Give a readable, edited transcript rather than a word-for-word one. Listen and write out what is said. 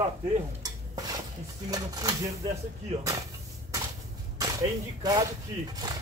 Aterro em cima do sujeiro dessa aqui, ó. É indicado que